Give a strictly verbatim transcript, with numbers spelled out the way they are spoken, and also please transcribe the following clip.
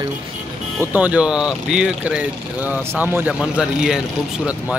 اتان جو بيهه ڪري سامهون جا منظر اهي آهن خوبصورت۔